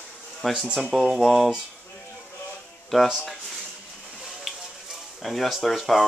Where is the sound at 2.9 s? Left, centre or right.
Centre.